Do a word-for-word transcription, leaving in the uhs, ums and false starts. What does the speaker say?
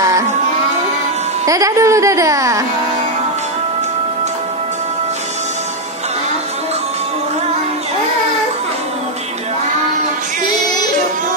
Dadah dulu, dadah.